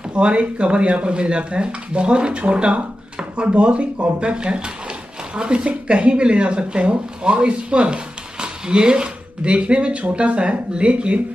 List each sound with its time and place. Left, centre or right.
0.1 s speech: right